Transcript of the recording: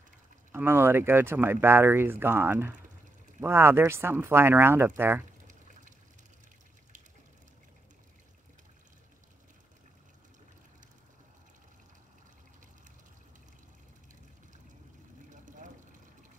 I'm going to let it go till my battery's gone. Wow, there's something flying around up there.